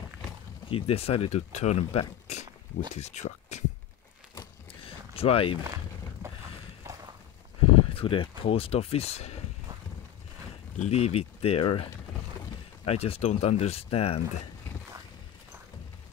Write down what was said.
He decided to turn back with his truck. Drive to the post office, leave it there. I just don't understand.